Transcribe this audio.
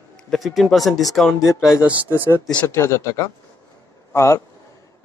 এটা 15% ডিসকাউন্ট দিয়ে প্রাইস আসতেছে 63,000 টাকা। আর